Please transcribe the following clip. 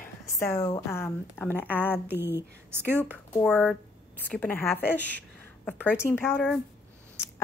So I'm gonna add the scoop or scoop and a half-ish of protein powder.